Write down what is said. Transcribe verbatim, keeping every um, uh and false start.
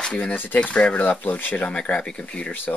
Doing this. It takes forever to upload shit on my crappy computer, so.